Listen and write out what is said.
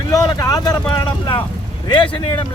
పిల్లలకు ఆధారపడడంలా, రేషన్ ఇవ్వడం.